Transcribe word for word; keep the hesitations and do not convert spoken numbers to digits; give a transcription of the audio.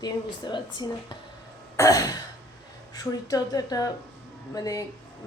আমি বুঝতে পারছি না। শরীরটাও তো একটা মানে।